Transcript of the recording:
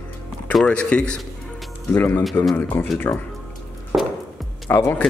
Two rice cakes, نديرلهم un peu من ال confiture. Avant.